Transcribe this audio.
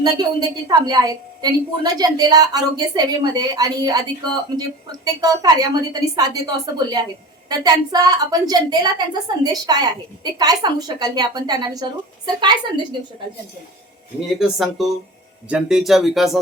घेऊन देखील थांबले आहेत. त्यांनी पूर्ण जनतेला आरोग्य सेवेमध्ये आणि अधिक म्हणजे प्रत्येक कार्यामध्ये त्यांनी साथ देतो असं बोलले आहेत. तर त्यांचा आपण जनतेला त्यांचा संदेश काय आहे, ते काय सांगू शकाल, हे आपण त्यांना विचारू. सर, काय संदेश देऊ शकाल जनतेला? मी एकच सांगतो, जनतेच्या विकासा.